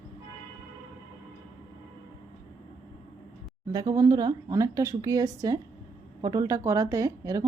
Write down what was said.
দেখো বন্ধুরা, অনেকটা শুকিয়ে এসছে পটলটা। কড়াতে এরকম।